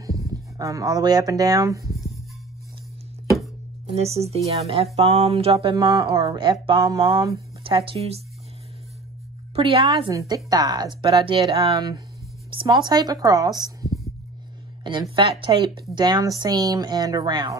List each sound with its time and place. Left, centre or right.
0.0 s speech: centre
3.9 s speech: right
9.6 s a woman's voice: right
14.8 s a woman's voice: centre